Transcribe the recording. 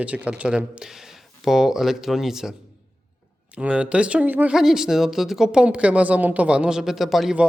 Karcherem po elektronice. To jest ciągnik mechaniczny, no to tylko pompkę ma zamontowaną, żeby te paliwo.